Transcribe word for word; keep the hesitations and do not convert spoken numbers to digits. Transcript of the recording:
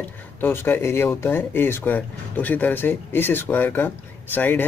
तो उसका एरिया होता है ए स्क्वायर। तो उसी तरह से इस स्क्वायर का साइड है।